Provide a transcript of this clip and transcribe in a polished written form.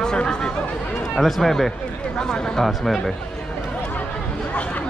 Service dito. Alas 9. Ah, alas 9.